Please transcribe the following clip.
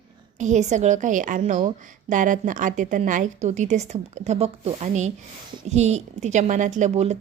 हे सगळं काही अर्णव दारातनं आत येताना ऐकतो, तिथेच थबकतो आणि ही तिच्या मनातलं बोलत.